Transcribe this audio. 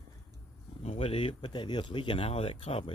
I don't know what that is leaking out of that car, but